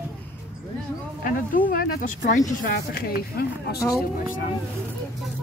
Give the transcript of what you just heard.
En dat doen we net als plantjes water geven, als ze stil blijven staan.